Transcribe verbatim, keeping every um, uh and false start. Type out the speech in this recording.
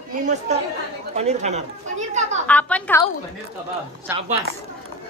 मी मस्त पनीर खाणार. आपण खाऊ. शाबास.